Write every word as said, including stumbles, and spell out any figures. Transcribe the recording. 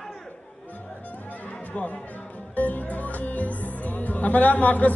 أما الآن مع قسم.